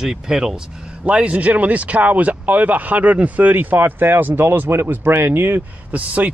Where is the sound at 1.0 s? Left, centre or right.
Right.